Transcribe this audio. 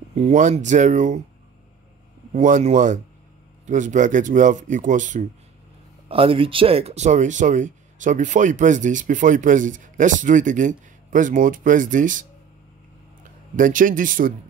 1011, close bracket, we have equals to. And if you check, sorry, so before you press this, it, let's do it again. Press mode, press this, then change this to